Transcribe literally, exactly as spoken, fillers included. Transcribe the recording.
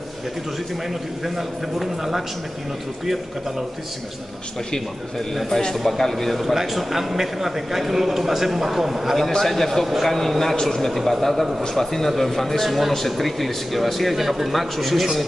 Γιατί το ζήτημα είναι ότι δεν, δεν μπορούμε να αλλάξουμε την νοοτροπία του καταναλωτή σήμερα στην Ελλάδα. Στο χύμα που θέλει να πάει στο μπακάλικο για το πάρει. Τουλάχιστον αν μέχρι ένα δεκάκιλο το μαζεύουμε ακόμα. Αλλά είναι σαν και αυτό που κάνει η Νάξος με την πατάτα, που προσπαθεί να το εμφανίσει μόνο σε τρίκυλη συσκευασία για να πούν Νάξος ίσον.